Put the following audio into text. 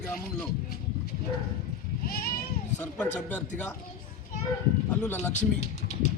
గ్రామంలో సర్పంచ్ అభ్యర్థిగా అల్లుల లక్ష్మి.